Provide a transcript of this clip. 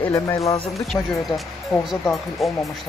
Eləmək lazımdır ki, ona görə də hovuza daxil olmamışdan.